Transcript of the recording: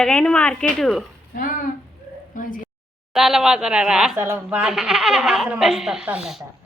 ఎలాగైంది market? చాలా వాసనరా? అసలు వాసన మస్తు వస్తుందట.